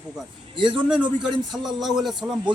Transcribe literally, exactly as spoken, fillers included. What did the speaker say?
উপকার। এজন্য নবী করিম সাল্লাল্লাহু আলাইহি সাল্লাম।